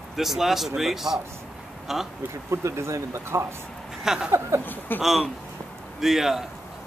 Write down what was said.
This last race, huh? We should put the design in the cars.